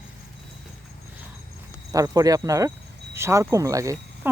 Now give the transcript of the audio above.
তারপরে আপনার সার কম লাগে।